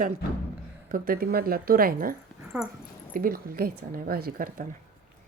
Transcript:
चालतो, फक्त ती मधला तूर आहे ना, ती बिलकुल घ्यायचा नाही भाजी करताना.